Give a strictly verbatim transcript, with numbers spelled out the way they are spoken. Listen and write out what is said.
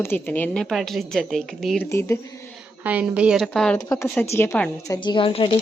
ಎಣ್ಣೆ ಪಾಡ್ರೆ ಇಜ್ಜತೆ ಐಕ್ ನೀರು ದೀದ್ ಆಯ್ನ್ ಬೇಯರೆ ಪಾಡ್ದು ಬೊಕ್ಕ ಸಜ್ಜಿಗೆ ಪಾಡ್ನು. ಸಜ್ಜಿಗೆ ಆಲ್ರೆಡಿ.